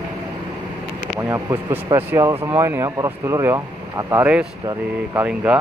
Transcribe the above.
Pokoknya bus-bus spesial semua ini ya, para sedulur ya. Ataris dari Kalingga.